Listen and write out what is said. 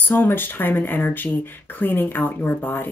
So much time and energy cleaning out your body.